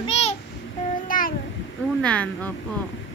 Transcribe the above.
Unan. Unan, opo.